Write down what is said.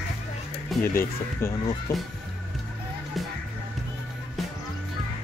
ये देख सकते हैं दोस्तों।